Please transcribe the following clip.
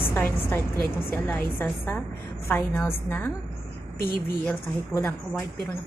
Start na start talaga itong si Alyssa sa finals ng PVL kahit walang award, pero.